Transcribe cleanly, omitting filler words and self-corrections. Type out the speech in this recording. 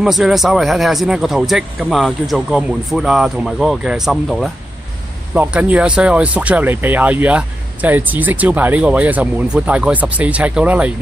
咁啊，所以咧稍微睇一睇下先啦，個圖則咁啊，叫做個門闊啊，同埋嗰個嘅深度啦。落緊雨啊，所以我縮出入嚟避下雨啊。即係紫色招牌呢個位嘅時候，門闊大概14尺到啦。例如。